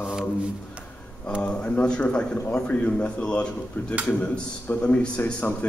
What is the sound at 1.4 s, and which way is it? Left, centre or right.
A man's voice, centre.